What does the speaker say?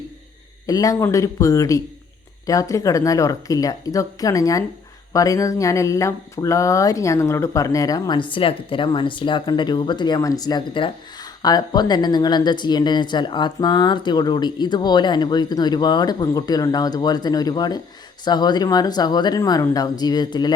എല്ലാം കൊണ്ടൊരു പേടി, രാത്രി കിടന്നാൽ ഉറക്കില്ല. ഇതൊക്കെയാണ് ഞാൻ പറയുന്നത്. ഞാനെല്ലാം ഫുള്ളായിട്ട് ഞാൻ നിങ്ങളോട് പറഞ്ഞുതരാം, മനസ്സിലാക്കി തരാം, മനസ്സിലാക്കേണ്ട രൂപത്തിൽ ഞാൻ മനസ്സിലാക്കി തരാം. അപ്പം തന്നെ നിങ്ങളെന്താ ചെയ്യേണ്ടതെന്ന് വെച്ചാൽ ആത്മാർത്ഥതയോടുകൂടി ഇതുപോലെ അനുഭവിക്കുന്ന ഒരുപാട് പെൺകുട്ടികളുണ്ടാവും, അതുപോലെ തന്നെ ഒരുപാട് സഹോദരിമാരും സഹോദരന്മാരും ഉണ്ടാവും ജീവിതത്തിൽ, അല്ലേ?